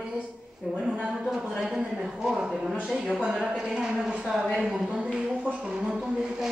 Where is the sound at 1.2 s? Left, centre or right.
Centre.